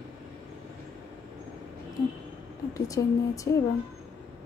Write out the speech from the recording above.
একটি চেন নিয়েছি এবং।